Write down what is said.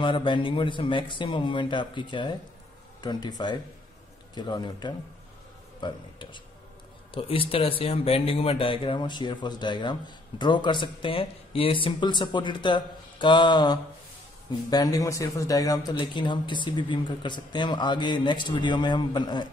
हमारा bending moment, इसमें maximum moment आपकी क्या है, 25 किलो न्यूटन पर मीटर। तो इस तरह से हम bending moment diagram और shear force diagram draw कर सकते हैं। ये सिंपल सपोर्टेड का bending moment shear force diagram था, लेकिन हम किसी भी बीम का कर सकते हैं। हम आगे नेक्स्ट वीडियो में हम